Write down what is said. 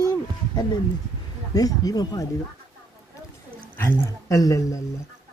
มอันนั้น นี่ยิ้มมาพ่อดิลูก อะไรอะไรอะไร